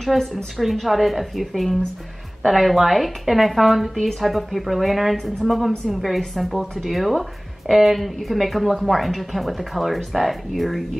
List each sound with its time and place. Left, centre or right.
0.1 s a woman's voice: centre